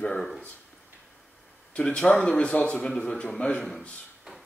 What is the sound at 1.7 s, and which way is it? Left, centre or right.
Speech, left.